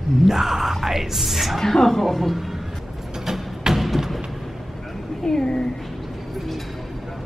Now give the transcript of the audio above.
Nice. No. Here.